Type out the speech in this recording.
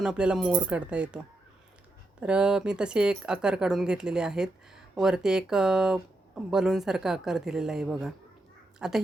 आपल्याला मोर काढता येतो. तर मी तसे एक आकार काढून घेतलेले आहेत. वरती एक बलूनसारखा आकार दिलेला आहे बघा. आता.